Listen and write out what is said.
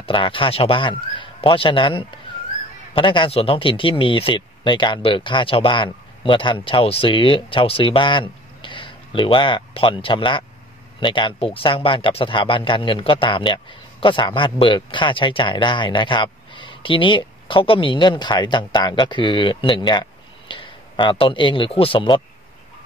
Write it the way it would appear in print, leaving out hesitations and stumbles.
ตราค่าเช่าบ้าน เพราะฉะนั้น พนักงานส่วนท้องถิ่นที่มีสิทธิ์ในการเบิกค่าเช่าบ้าน เมื่อท่านเช่าซื้อบ้าน หรือว่าผ่อนชำระ ในการปลูกสร้างบ้านกับสถาบันการเงินก็ตามเนี่ยก็สามารถเบิกค่าใช้จ่ายได้นะครับ ทีนี้เขาก็มีเงื่อนไขต่างๆ ก็คือ1เนี่ย ตนเองหรือคู่สมรส